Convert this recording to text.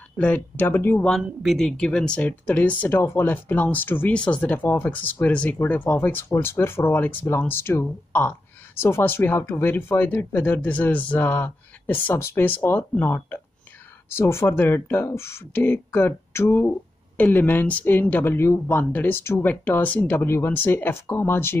Let W1 be the given set, that is set of all f belongs to V such that f of x square is equal to f of x whole square for all x belongs to R. So first we have to verify that whether this is a subspace or not. So for that, take two elements in W1, that is two vectors in W1, say f comma g.